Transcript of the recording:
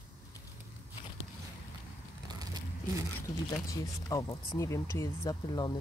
I już tu widać jest owoc. Nie wiem, czy jest zapylony.